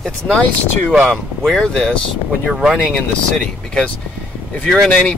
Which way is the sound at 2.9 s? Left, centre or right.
Centre.